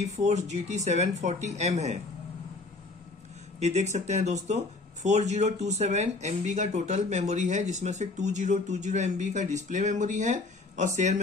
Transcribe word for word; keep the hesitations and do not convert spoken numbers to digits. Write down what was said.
Force G T seven forty M है। ये देख सकते हैं दोस्तों, four zero two seven M B का टोटल मेमोरी है, जिसमें से two zero two zero M B का डिस्प्ले मेमोरी है और शेयर।